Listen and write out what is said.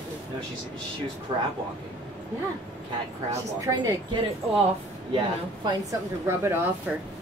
No, she was crab walking. Yeah. Cat crab walking. She's trying to get it off. Yeah. You know, find something to rub it off or.